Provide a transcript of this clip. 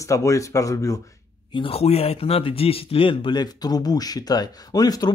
С тобой я тебя разлюбил. И нахуя это надо 10 лет, блядь, в трубу считай. Он не в трубу.